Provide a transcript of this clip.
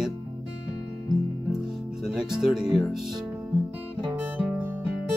It for the next 30 years.